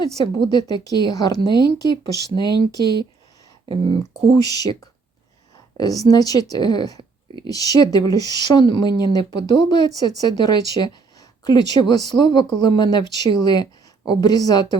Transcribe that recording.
Це буде такий гарненький, пишненький кущик. Значить, ще дивлюсь, що мені не подобається. Це, до речі, ключове слово, коли мене вчили обрізати.